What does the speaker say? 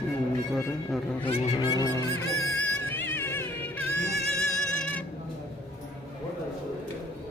Hara Hara Maha.